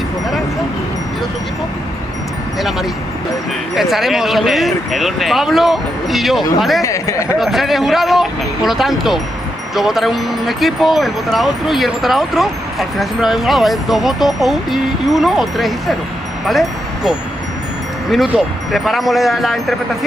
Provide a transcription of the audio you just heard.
Naranja y el otro equipo el amarillo. Estaremos José Luis, Pablo y yo, ¿vale? Los tres de jurado, por lo tanto, yo votaré un equipo, él votará otro y él votará otro. Al final siempre va a haber un lado, ¿vale? Dos votos y uno o tres y cero, ¿vale? Go. Minuto, preparamos la interpretación.